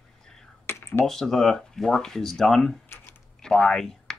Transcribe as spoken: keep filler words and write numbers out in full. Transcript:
Most of the work is done by